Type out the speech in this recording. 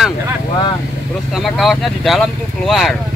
Buang. Terus sama kaosnya di dalam tuh keluar.